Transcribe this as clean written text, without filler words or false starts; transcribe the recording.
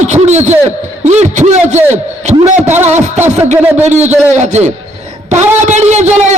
ছুঁড়েছে, ইট ছুঁড়েছে, ছুঁড়ে তারা আস্তে আস্তে কেটে বেরিয়ে চলে গেছে। তারা বেরিয়ে চলে।